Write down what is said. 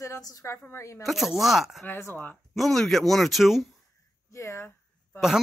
Did unsubscribe from our email That's a list. lot. That is a lot. Normally we get one or two. Yeah. But how